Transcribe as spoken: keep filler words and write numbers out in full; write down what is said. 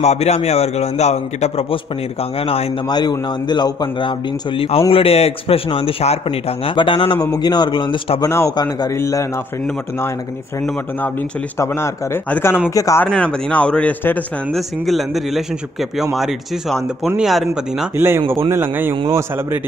அபிராமி அவர்கள் வந்து அவங்க கிட்ட ப்ரப்போஸ் பண்ணியிருக்காங்க. நான் இந்த மாதிரி உன்னை வந்து லவ் பண்றேன் அப்படின்னு சொல்லி அவங்களுடைய எக்ஸ்பிரஷனை வந்து ஷேர் பண்ணிட்டாங்க. பட் ஆனால் நம்ம முகின் அவர்கள் வந்து ஸ்டபனா உட்காந்துக்காரு, இல்ல நான் ஃப்ரெண்டு மட்டும் தான், எனக்கு நீ ஃப்ரெண்டு மட்டும் தான் அப்படின்னு சொல்லி ஸ்டபனா இருக்காரு. அதுக்கான முக்கிய காரணம் என்ன பார்த்தீங்கன்னா அவருடைய ஸ்டேட்டஸ்ல வந்து சிங்கிள்ல இருந்து ரிலேஷன்ஷிப்க்கு எப்பயோ மாறிடுச்சு. ஸோ அந்த பொண்ணு யாருன்னு பார்த்தீங்கன்னா இல்ல இவங்க பொண்ணு இல்லைங்க, இவங்களும் செலிபிரிட்டி.